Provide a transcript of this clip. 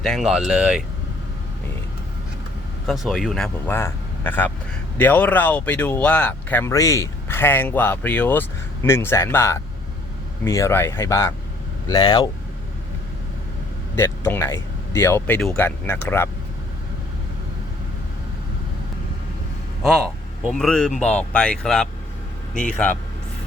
แจ้งก่อนเลย นี่ ก็สวยอยู่นะผมว่านะครับ เดี๋ยวเราไปดูว่า Camry แพงกว่า Prius 100,000 บาท มีอะไรให้บ้าง แล้ว เด็ดตรงไหน เดี๋ยวไปดูกันนะครับ อ้อผมลืมบอกไปครับ นี่ครับ